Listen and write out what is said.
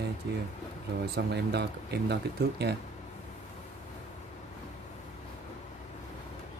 Chưa? Rồi xong rồi em đo kích thước nha.